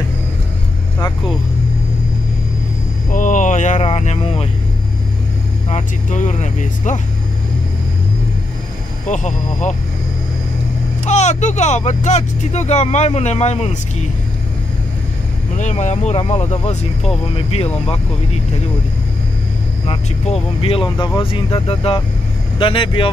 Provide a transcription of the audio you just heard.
Tako. O, jarane moj. Znači, to je urnebes, gla. Ho, ho, ho, ho. A, duga, ba da ti duga, majmune majmunski. Nema, ja moram malo da vozim po ovome bijelom, ovako vidite ljudi. Znači, po ovom bijelom da vozim, da ne bi.